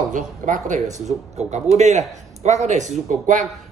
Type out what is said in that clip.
Rồi, các bác có thể sử dụng cổng cắm USB này, các bác có thể sử dụng cổng quang.